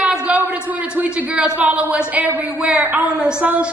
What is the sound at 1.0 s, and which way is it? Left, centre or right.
A woman's voice, centre.